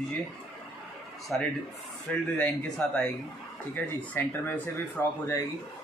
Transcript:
ये सारे frill design के साथ आएगी, ठीक है जी। सेंटर में से भी फ्रॉक हो जाएगी।